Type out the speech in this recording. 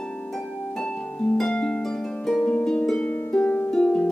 (no speech)